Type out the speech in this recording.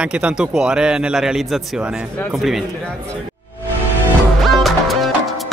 Anche tanto cuore nella realizzazione. Grazie. Complimenti. Grazie.